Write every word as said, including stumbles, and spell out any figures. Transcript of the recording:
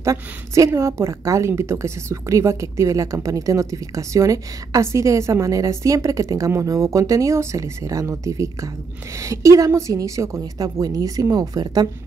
Si es nueva por acá, le invito a que se suscriba, que active la campanita de notificaciones. Así de esa manera, siempre que tengamos nuevo contenido, se le será notificado. Y damos inicio con esta buenísima oferta.